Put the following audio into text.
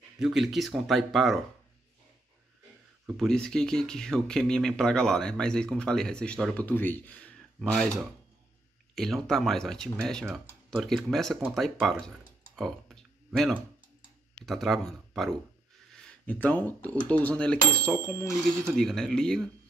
Viu que ele quis contar e para, ó. Foi por isso que eu queimei minha praga lá, né? Mas aí, como eu falei, essa história para outro vídeo. Mas, ó, ele não tá mais, ó. A gente mexe, ó. Na hora que ele começa a contar e para, ó. Vendo? Ele tá travando, parou. Então, eu tô usando ele aqui só como um liga e desliga, né? Liga.